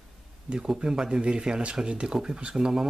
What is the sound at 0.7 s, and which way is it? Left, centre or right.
Speech, centre.